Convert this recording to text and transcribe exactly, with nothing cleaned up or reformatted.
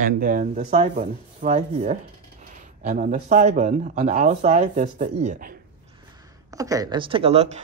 And then the sideburn is right here. And on the sideburn, on the outside, there's the ear. Okay, let's take a look.